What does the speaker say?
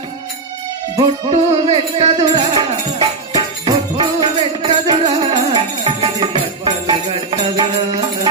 బొట్టు పెట్టదురా, బొట్టు పెట్టదురా, ఇది బట్టలు కట్టదురా.